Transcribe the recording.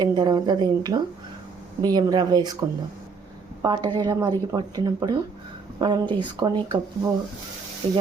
తర్వాత దీంట్లో బియ్యం రవ్వ వేసుకుందాం. వాటర్ ఇలా మరిగి పట్టినప్పుడు మనం తీసుకొని కప్పు బియ్యం.